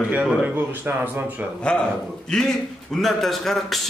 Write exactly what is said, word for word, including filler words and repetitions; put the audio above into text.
Любой g'ishtdan arzon tushadi. Ha, и undan tashqari qish.